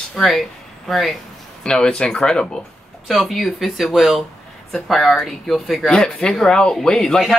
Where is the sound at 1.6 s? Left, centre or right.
Centre.